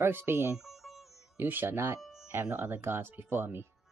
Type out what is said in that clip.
First being, you shall not have no other gods before me.